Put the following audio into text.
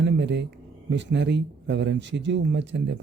വരെ missionary reverend Shiju ഉമ്മച്ചന്റെ.